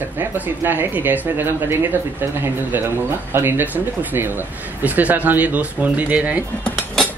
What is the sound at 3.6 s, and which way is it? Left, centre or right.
Speech, right.